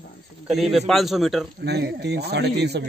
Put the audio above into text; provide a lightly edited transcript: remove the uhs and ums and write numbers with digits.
करीब 500 मीटर। नहीं, 300-350।